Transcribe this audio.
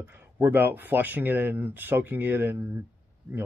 worry about flushing it and soaking it and